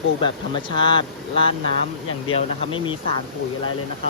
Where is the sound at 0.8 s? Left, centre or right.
Centre.